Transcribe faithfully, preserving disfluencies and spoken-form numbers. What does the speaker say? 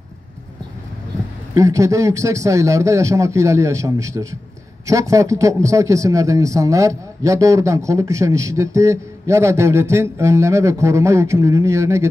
Ülkede yüksek sayılarda yaşam hakkı ihlali yaşanmıştır. Çok farklı toplumsal kesimlerden insanlar ya doğrudan kolluk güçlerinin şiddeti ya da devletin önleme ve koruma yükümlülüğünü yerine